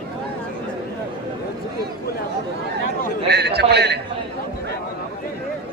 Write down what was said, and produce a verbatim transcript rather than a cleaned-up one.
లేదు, చెప్పలేదు.